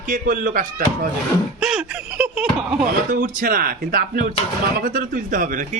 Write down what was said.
কে করলো কাজটা সহজে? মামা তো উঠছে না, কিন্তু আপনি উঠছেন, তো মামাকে তো তুলতে হবে নাকি?